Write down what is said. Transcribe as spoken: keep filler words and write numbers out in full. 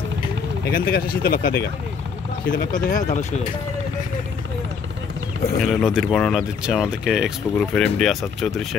এখান থেকে আসে শীতলক্ষা দেখা, শীতলক্ষা দেখা ধলেশ্বরী। নদীর বর্ণনা দিচ্ছে আমাদেরকে এক্সপো গ্রুপের এমডি আসাদ চৌধুরী।